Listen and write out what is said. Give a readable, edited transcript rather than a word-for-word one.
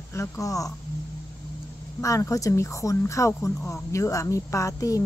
แล้วก็ บ้านเขาจะมีคนเข้าคนออกเยอะอะมีปาร์ตี้